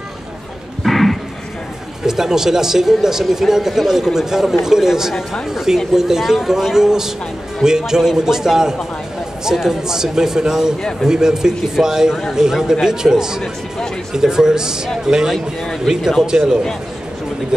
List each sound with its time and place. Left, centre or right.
0.8 s a sound: centre
2.0 s speech: centre
15.3 s speech: centre
15.9 s speech: centre
16.3 s speech: centre